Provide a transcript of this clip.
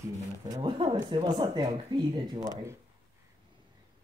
مثلا، بس وسط يا كبيرة جوعي.